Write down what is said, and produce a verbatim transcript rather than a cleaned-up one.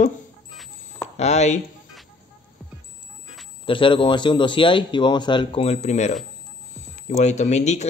Hay. Tercero con el segundo sí hay. Y vamos a ver con el primero. Igualito me indica.